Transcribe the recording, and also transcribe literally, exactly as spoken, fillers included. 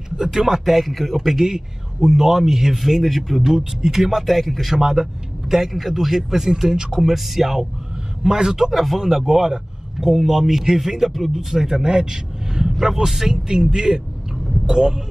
Eu tenho uma técnica, eu peguei o nome revenda de produtos e criei uma técnica chamada técnica do representante comercial. Mas eu tô gravando agora com o nome Revenda Produtos na Internet para você entender como